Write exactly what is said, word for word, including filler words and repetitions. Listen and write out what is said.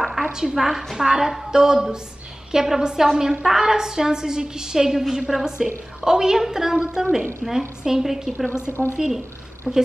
Ativar para todos, que é pra você aumentar as chances de que chegue o vídeo pra você. Ou ir entrando também, né? Sempre aqui pra você conferir. Porque